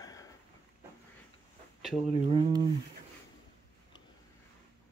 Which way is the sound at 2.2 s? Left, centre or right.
Centre.